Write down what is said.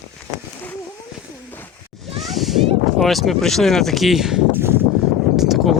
Ось ми прийшли на таку.